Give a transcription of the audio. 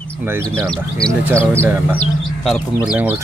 കണ്ടോ, ഇതിന്റെ കണ്ട, ഇതിന്റെ ചിറവിന്റെ കണ്ട കറുപ്പും വെള്ളയും കൂടെ.